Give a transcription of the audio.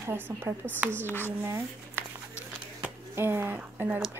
Has some purple scissors in there. And another